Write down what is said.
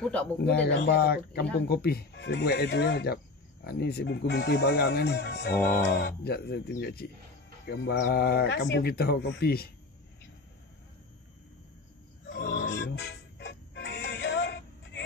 Nah, gambar kampung kopi. Saya buat itu ya, sekejap. Ha, ni saya bungkus-bungkus barang ni. Oh. Sekejap saya tunjuk cik. Gambar kampung kita kopi. Ayo.